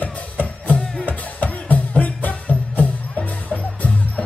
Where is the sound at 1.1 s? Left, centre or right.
Left.